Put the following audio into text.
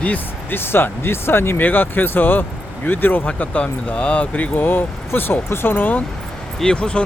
닛산이 매각해서 UD로 바뀌었다 합니다. 그리고 후소는.